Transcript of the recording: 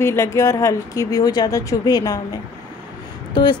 भी लगे और हल्की भी हो, ज़्यादा चुभे ना हमें। तो इस।